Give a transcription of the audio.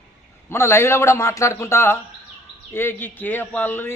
మన లైవ్లో కూడా మాట్లాడుకుంటా ఏ గీ కేఏ పాల్ది.